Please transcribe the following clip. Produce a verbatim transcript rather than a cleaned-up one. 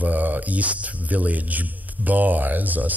uh, East Village bars or